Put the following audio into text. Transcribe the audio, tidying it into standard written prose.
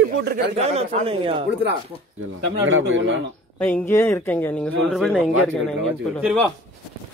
போட்டிருக்கிறதுக்காக நான் சொன்னேங்க. தமிழ்நாடு விட்டு ஓடணும். நான் இங்கேயே இருக்கேங்க. நீங்க சொல்றபடி நான் எங்கே இருக்கேன்? நான் எங்கேயும் போகல. சரி வா.